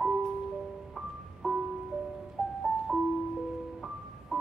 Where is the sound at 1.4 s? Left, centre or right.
Centre.